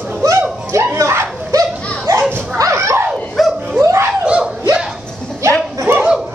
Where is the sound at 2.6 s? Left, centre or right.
Right.